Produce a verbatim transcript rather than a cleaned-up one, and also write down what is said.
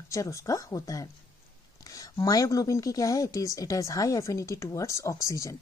उसका होता है। मायोग्लोबिन की क्या है, it is it has high affinity towards oxygen.